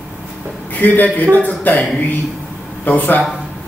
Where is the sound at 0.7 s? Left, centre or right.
Left.